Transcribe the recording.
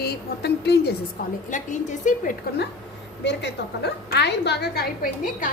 మొత్తం క్లీన్ చేసేసుకోవాలి. ఇలా క్లీన్ చేసి పెట్టుకున్న బీరకాయ తొక్కలు. ఆయిల్ బాగా కాగిపోయింది.